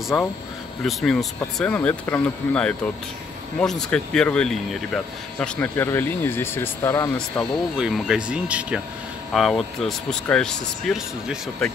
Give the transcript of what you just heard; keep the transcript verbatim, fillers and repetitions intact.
Зал, плюс-минус по ценам. Это прям напоминает, вот, можно сказать, первая линия, ребят. Потому что на первой линии здесь рестораны, столовые, магазинчики. А вот спускаешься с пирсу, здесь вот такие.